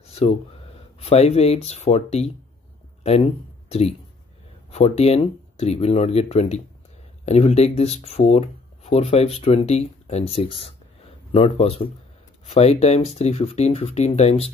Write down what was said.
So 5 8s 40 and 3. 40 and 3 will not get 20. And if you take this 4, 4 5s 20 and 6, not possible. 5 times 3 15, 15 times